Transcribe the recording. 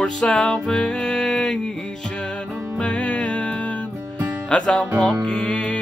Salvation of man as I walk in.